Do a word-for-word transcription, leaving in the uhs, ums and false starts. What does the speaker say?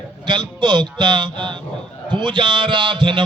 ಕಲ್ಪೋಕ್ತ ಪೂಜಾರಾಧನ.